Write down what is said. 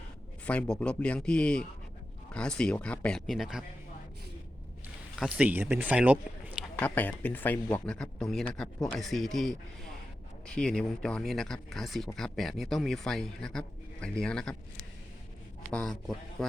ไฟบวกลบเลี้ยงที่ ขา4กับขา8นี่นะครับ ขา4เป็นไฟลบ ขา8เป็นไฟบวกนะครับ ตรงนี้นะครับ พวก IC ที่อยู่ในวงจรนี่นะครับ ขา4กับขา8นี่ต้องมีไฟนะครับ ไฟเลี้ยงนะครับ ปรากฏว่า